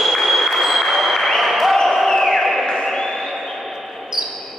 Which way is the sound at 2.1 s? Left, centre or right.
Centre.